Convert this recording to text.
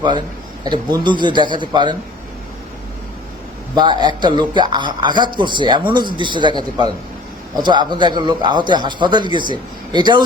পারেন, একটা বন্দুক যদি দেখাতে পারেন, বা একটা লোককে আঘাত করছে এমনও দৃশ্য দেখাতে পারেন, অথবা আপনাদের একটা লোক আহত হাসপাতাল গেছে এটাও।